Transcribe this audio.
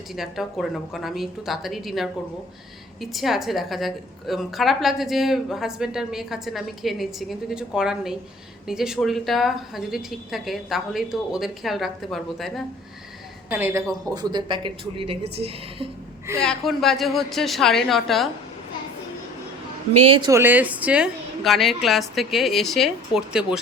ডিনারটাও করে নেবো, কারণ আমি একটু তাড়াতাড়ি ডিনার করব, ইচ্ছে আছে, দেখা যাক। খারাপ লাগছে যে হাজব্যান্ড আর মেয়ে খাচ্ছেন, আমি খেয়ে নিচ্ছি, কিন্তু কিছু করার নেই। নিজের শরীরটা যদি ঠিক থাকে তাহলেই তো ওদের খেয়াল রাখতে পারবো, তাই না? এখানে দেখো ওষুধের প্যাকেট ঝুলিয়ে রেখেছি। তো এখন বাজে হচ্ছে 9:30। মেয়ে চলে এসছে গানের ক্লাস থেকে, এসে পড়তে বসে।